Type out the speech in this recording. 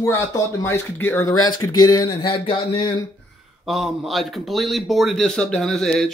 Where I thought the mice could get, or the rats could get in and had gotten in. I'd completely boarded this up down this edge.